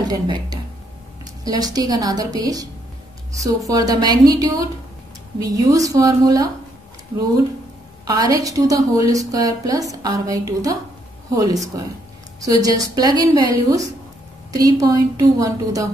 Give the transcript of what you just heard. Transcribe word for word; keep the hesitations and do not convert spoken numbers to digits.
Vector. Let's take another page. So for the magnitude, we use formula root R X to the whole square plus R Y to the whole square. So just plug in values, three point two one to the